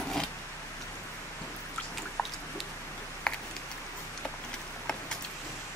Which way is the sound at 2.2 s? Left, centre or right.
Centre.